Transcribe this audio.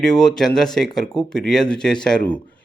చంద్రశేఖర్కు ఫిర్యాదు చేశారు.